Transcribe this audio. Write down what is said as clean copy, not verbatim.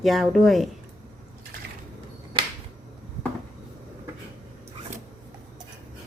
ยาวด้วย